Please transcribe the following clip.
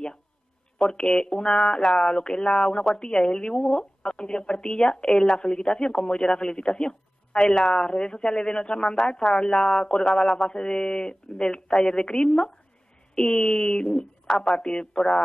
Porque lo que es una cuartilla es el dibujo, la media cuartilla es la felicitación, como iría la felicitación. En las redes sociales de nuestra hermandad están colgadas las bases del taller de Crisma y a partir por